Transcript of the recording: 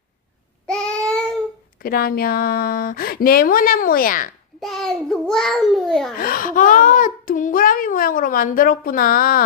땡. 그러면 네모난 모양. 땡. 누가 모양. 아, 동그라미 모양으로 만들었구나.